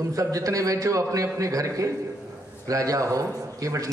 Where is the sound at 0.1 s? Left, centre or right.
Right.